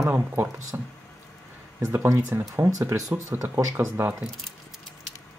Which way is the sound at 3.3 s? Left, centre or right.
Right.